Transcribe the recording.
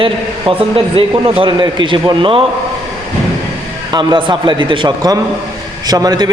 পছন্দের যে কোনো ধরনের কৃষিপণ্য আমরা সাপ্লাই দিতে সক্ষম। সম্মানিত।